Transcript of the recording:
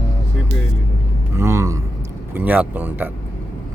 CPI leader. పుణ్యాత్ములు ఉంటారు.